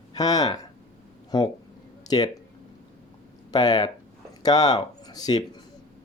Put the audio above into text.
5 6 7 8 9 10